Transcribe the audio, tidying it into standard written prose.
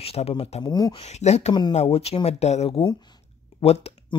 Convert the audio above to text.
በሽታ በመታመሙ ለሕክምና ወጪ መዳረጉ።